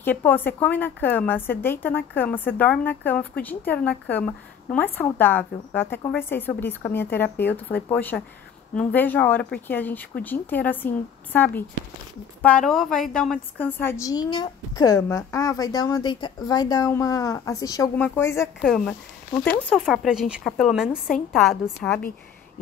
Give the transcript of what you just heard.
Porque, pô, você come na cama, você deita na cama, você dorme na cama, fica o dia inteiro na cama. Não é saudável. Eu até conversei sobre isso com a minha terapeuta. Falei, poxa, não vejo a hora, porque a gente fica o dia inteiro assim, sabe? Parou, vai dar uma descansadinha, cama. Ah, vai dar uma deita, vai dar uma... assistir alguma coisa, cama. Não tem um sofá pra gente ficar pelo menos sentado, sabe?